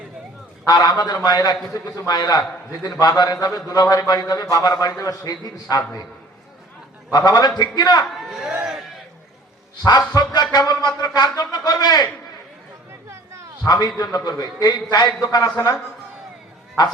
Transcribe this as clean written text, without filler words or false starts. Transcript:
আর আমাদের মায়েরা, কিছু কিছু মায়েরা যেদিন বাজারে যাবে, দুলাভাইয়ের বাড়ি যাবে, বাবার বাড়ি যাবে, সেদিন সাজে। কথা বলেন ঠিক কিনা? সাজসজ্জা কেবলমাত্র কার জন্য করবে? স্বামীর জন্য করবে। এই চায়ের দোকান আছে না? আছে।